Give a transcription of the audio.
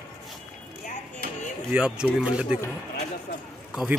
ये आप जो भी मंदिर देख रहे हैं काफ़ी।